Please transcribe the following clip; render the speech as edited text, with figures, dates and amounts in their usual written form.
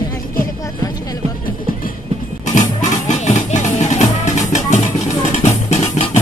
వెళ్ళిపోతుంది.